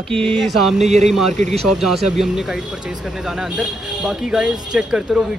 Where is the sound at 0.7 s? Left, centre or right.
Right.